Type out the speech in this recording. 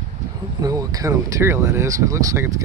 I don't know what kind of material that is, but it looks like it's